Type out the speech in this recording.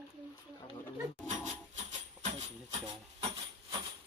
Cái gì cho.